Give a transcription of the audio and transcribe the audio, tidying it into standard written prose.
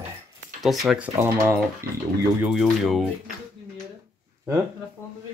Tot straks allemaal. Yo, yo, yo, yo, yo. Huh?